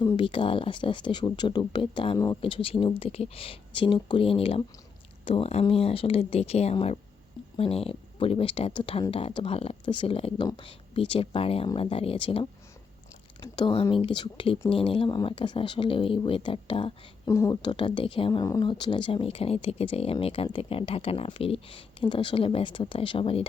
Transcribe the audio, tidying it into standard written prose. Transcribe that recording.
বিকাল, আস্তে আস্তে সূর্য ডুববে, তা আমিও কিছু ঝিনুক দেখে ঝিনুক কুড়িয়ে নিলাম। তো আমি আসলে দেখে আমার মানে পরিবেশটা এত ঠান্ডা, এত ভালো লাগতেছিল, একদম বিচের পাড়ে আমরা দাঁড়িয়েছিলাম। তো আমি কিছু ক্লিপ নিয়ে নিলাম। আমার কাছে আসলে ওই ওয়েদারটা, মুহূর্তটা দেখে আমার মনে হচ্ছিলো যে আমি এখানেই থেকে যাই, আমি এখান থেকে আর ঢাকা না ফিরি। কিন্তু আসলে ব্যস্ততায় সবারই।